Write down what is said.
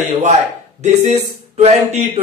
Why? This is 20.